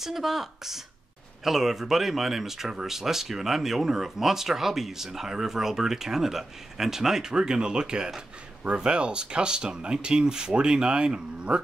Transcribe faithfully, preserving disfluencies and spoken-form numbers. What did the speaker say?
In the box. Hello everybody, my name is Trevor Ursulescu and I'm the owner of Monster Hobbies in High River, Alberta, Canada. And tonight we're going to look at Revell's custom nineteen forty-nine Mercury.